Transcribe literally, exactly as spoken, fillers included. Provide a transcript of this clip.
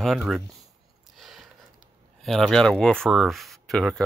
hundred, and I've got a woofer to hook up.